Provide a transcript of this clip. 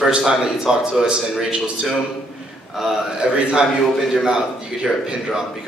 First time that you talked to us in Rachel's Tomb, every time you opened your mouth, you could hear a pin drop.